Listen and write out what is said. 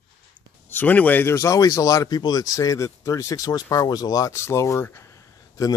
So anyway, there's always a lot of people that say that 36 horsepower was a lot slower than the